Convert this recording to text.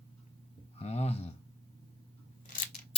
Ага.